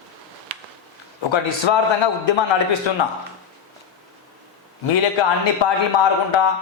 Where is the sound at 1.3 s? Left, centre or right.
Left.